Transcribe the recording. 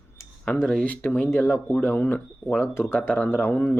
ಅಂದ್ರೆ ಇಷ್ಟು ಮಂದಿ ಎಲ್ಲ ಕೂಡಿ ಅವ್ನ ಒಳಗೆ ತುರ್ಕತ್ತಾರ ಅಂದ್ರೆ ಅವ್ನ.